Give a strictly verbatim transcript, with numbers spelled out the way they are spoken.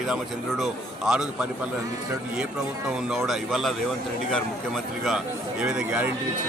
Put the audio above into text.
శ్రీరామచంద్రుడు ఆ రోజు పరిపాలన అందించినట్టు ఏ ప్రభుత్వం ఉన్నా కూడా ఇవాళ రేవంత్ రెడ్డి గారు ముఖ్యమంత్రిగా ఏ విధంగా గ్యారంటీ.